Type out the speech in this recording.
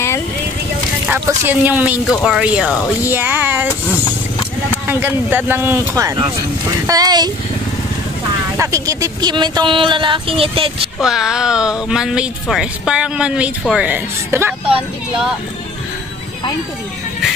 Tapos yun yung mango Oreo. Yes! Ang ganda ng kwan. Ay! Nakikitip itong lalaking itech. Wow! Man-made forest. Parang man-made forest. Diba? Ito, antiglo. Pine tree.